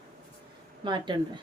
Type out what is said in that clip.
മാറ്റമുണ്ട്.